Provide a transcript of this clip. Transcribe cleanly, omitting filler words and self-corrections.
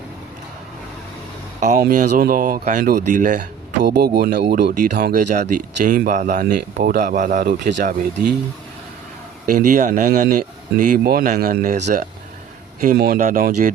အောင်မြင်ဆုံးသောဂိုဏ်းတို့သည်လည်းထိုပုဂ္ဂိုလ်နှစ်ဦးတို့တည်ထောင်ခဲ့ကြသည့်ဂျိန်းဘာသာနှင့်ဗုဒ္ဓဘာသာတို့ဖြစ်ကြပေသည်။အိန္ဒိယနိုင်ငံနှင့်နီပေါနိုင်ငံနယ်စပ်ဟိမဝန္တာတောင်ခြေ။